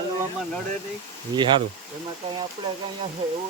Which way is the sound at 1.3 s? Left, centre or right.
Centre.